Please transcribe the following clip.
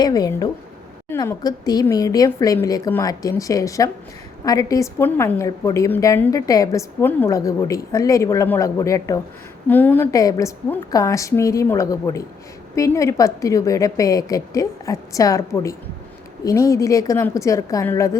വേണ്ടൂ. നമുക്ക് തീ മീഡിയം ഫ്ലെയിമിലേക്ക് മാറ്റിയതിന് ശേഷം 1/2 ടീസ്പൂൺ മഞ്ഞൾപ്പൊടിയും 2 ടേബിൾ സ്പൂൺ മുളക് പൊടി, നല്ല എരിവുള്ള മുളക് പൊടി കേട്ടോ, 3 ടേബിൾ സ്പൂൺ കാശ്മീരി മുളക് പൊടി, പിന്നെ ഒരു 10 രൂപയുടെ പാക്കറ്റ് അച്ചാർ പൊടി. ഇനി ഇതിലേക്ക് നമുക്ക് ചേർക്കാനുള്ളത്